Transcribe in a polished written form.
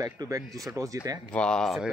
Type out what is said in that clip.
Back to back दूसरा toss जीते हैं। वाह।